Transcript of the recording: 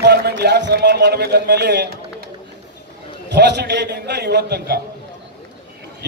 Department ಯಾಕೆ ಸನ್ಮಾನ ಮಾಡ್ಬೇಕಂದ್ಮೇಲೆ first date ಇಂದ ಇವತ್ತು ತನಕ.